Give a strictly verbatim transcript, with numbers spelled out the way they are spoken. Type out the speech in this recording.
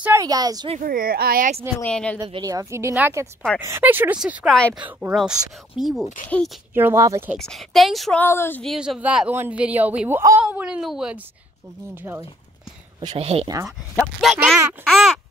Sorry guys, Reaper here. I accidentally ended the video. If you do not get this part, make sure to subscribe or else we will take your lava cakes. Thanks for all those views of that one video. We all went in the woods. Well, me and Joey, which I hate now. Nope.